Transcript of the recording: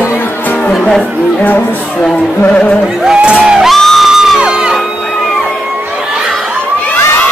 You left me, I was stronger.